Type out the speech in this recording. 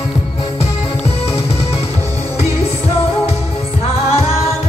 우리 서로 사랑.